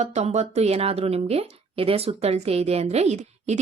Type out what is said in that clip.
99 ಏನಾದರೂ ನಿಮಗೆ ಎದೆ ಸುತ್ತಳತೆ ಇದೆ ಅಂದರೆ.